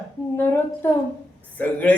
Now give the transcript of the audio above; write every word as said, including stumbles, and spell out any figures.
नरोत्तम. सगळे.